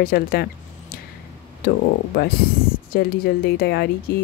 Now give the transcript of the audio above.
चलते हैं। तो बस जल्दी जल्दी तैयारी की।